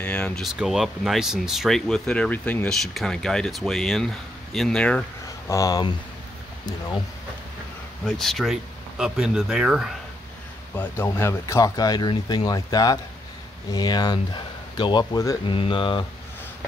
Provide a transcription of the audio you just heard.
And just go up nice and straight with it, everything. This should kind of guide its way in there. You know, right straight up into there, but don't have it cockeyed or anything like that. And go up with it and